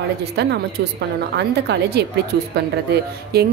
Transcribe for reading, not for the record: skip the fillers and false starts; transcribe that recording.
Colleges தான் நாம் choose பண்ணணும். அந்த காலேஜ் எப்படி சூஸ் பண்ணுறது, எங்கே?